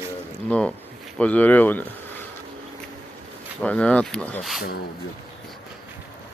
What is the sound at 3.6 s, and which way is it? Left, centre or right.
Speech, centre.